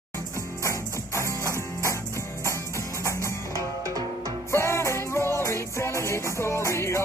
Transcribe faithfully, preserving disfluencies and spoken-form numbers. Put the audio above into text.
Fern and Rory telling you the story.